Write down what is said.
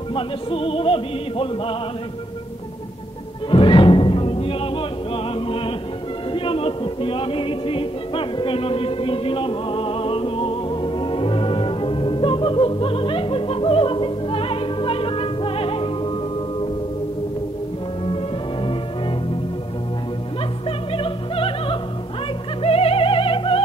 Ma nessuno mi vuol male. Andiamo, Jeanne, siamo tutti amici, perché non gli stringi la mano? Dopotutto non è colpa tua se sei quello che sei. Ma stammi lontano, hai capito?